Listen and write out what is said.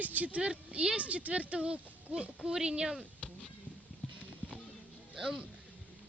Є з четвертого куріння.